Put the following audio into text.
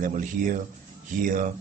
Example here, here.